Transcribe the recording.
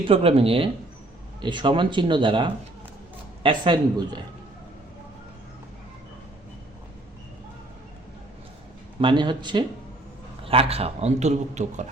প্রোগ্রামিংয়ে এই সমান চিহ্ন দ্বারা অ্যাসাইন বোঝায়, মানে হচ্ছে রাখা, অন্তর্ভুক্ত করা।